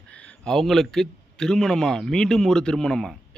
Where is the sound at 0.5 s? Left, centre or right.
Centre.